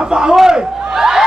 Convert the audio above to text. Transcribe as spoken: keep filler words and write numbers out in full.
法会。